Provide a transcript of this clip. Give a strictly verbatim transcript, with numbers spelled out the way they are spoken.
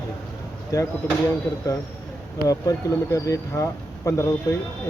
त्या कुटुंबियांकरता पर kilometre rate हा पंधरा रुपये.